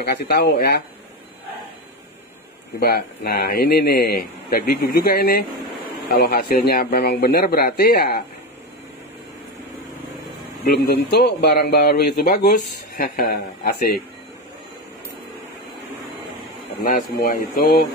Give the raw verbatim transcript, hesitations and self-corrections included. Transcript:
Kasih tahu ya. Coba, nah ini nih, dagdikduk juga ini. Kalau hasilnya memang benar berarti ya belum tentu barang baru itu bagus. Asik. Karena semua itu.